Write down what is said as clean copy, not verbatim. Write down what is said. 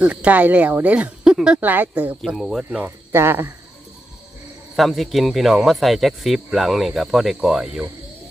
กายแล้วเด้ หลายเติบ กินบ่เบิดเนาะ จ้า ซ้ำสิกินพี่น้อง มาใส่จัก 10 หลังนี่ก็พอได้ก้อยอยู่